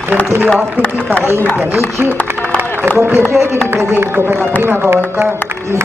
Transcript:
Gentili ospiti, parenti, amici, è con piacere che vi presento per la prima volta il